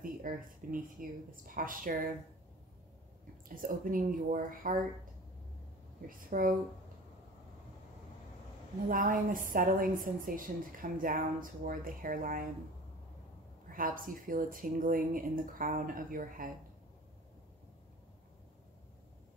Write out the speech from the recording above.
The earth beneath you. This posture is opening your heart, your throat, and allowing a settling sensation to come down toward the hairline. Perhaps you feel a tingling in the crown of your head.